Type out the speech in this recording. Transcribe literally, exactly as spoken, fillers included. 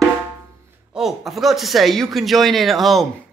Oh, I forgot to say, you can join in at home.